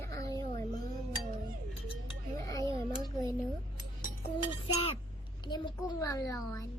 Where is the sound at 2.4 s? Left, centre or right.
Centre.